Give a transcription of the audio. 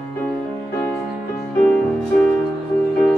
(no speech)